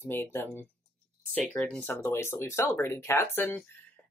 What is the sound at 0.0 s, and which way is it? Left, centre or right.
Speech, left.